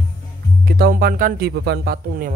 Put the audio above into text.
Kita umpankan di beban 4 un ya.